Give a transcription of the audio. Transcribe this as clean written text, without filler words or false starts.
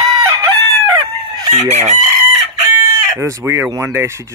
She, it was weird. One day she just